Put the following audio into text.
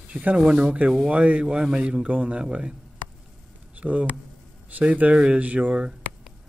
So you kind of wonder, okay, well, why am I even going that way? So say there is your